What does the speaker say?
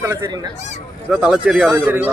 தலைச்சேரிங்கண்ணா. இதான் தலைச்சேரி ஆடுங்கிறதுங்களா?